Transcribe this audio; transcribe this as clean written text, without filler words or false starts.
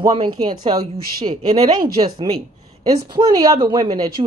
Woman can't tell you shit. And it ain't just me. It's plenty other women that you